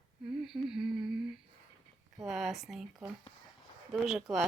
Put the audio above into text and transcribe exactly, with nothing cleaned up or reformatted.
Мгм. Класненько. Дуже класно.